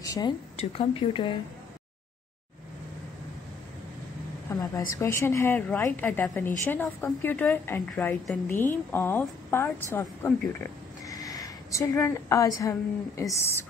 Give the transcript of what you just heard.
To computer. हमारे पास question है, write a definition of computer and write the name of parts of computer. Children, आज हम इस